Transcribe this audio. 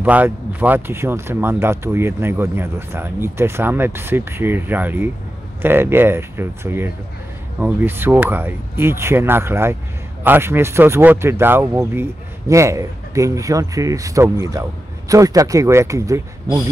2000 mandatu jednego dnia dostałem. I te same psy przyjeżdżali, te wiesz, to co jeżdżą. Mówi, słuchaj, idź się nachlaj, aż mnie 100 zł dał, mówi, nie, 50 czy 100 mi dał. Coś takiego, jakiś, mówi,